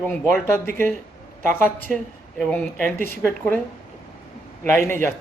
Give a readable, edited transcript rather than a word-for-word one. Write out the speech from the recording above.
এবং বলটার দিকে তাকাচ্ছে এবং অ্যান্টিসিপেট করে লাইনে যাচ্ছে।